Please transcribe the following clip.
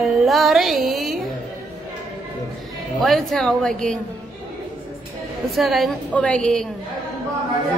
Lori. Why o tshega o bakeng? O tshega eng o bakeng?